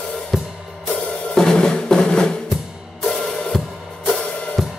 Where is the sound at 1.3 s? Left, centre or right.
Centre.